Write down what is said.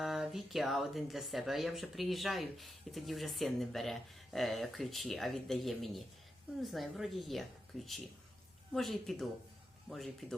Віки, а один для себе. А я вже приїжджаю, і тоді вже син не бере ключі, а віддає мені. Ну, не знаю, вроді є ключі. Може, і піду. Може, і піду.